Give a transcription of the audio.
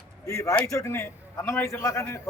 ఈ రాయచోటిని అన్నమయ్య జిల్లాగానే.